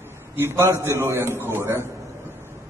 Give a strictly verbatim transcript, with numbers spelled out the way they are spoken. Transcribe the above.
In parte lo è ancora.